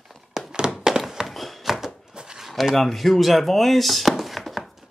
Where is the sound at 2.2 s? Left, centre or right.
Centre.